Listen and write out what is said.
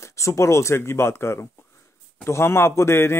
Super wholesale की बात कर रहा हूँ। तो हम आपको दे रहे हैं।